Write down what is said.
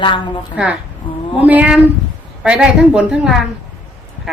ล่างมันบ่ค่ะ ค่ะ อ๋อ โมแมนไปได้ทั้งบนทั้งล่าง